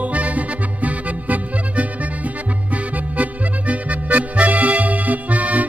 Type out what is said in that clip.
(no speech)